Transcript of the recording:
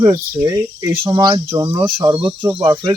হয়েছে এই সময়ের জন্য সর্বোচ্চ পারফেক্ট।